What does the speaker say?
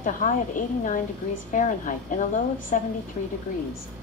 A high of 89 degrees Fahrenheit and a low of 73 degrees.